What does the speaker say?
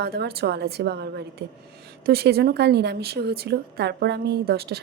দাওয়ার চল আছে বাবার বাড়িতে, তো সেজন্য কাল নিরামিষই হয়েছিল। তারপর আমি 10টা।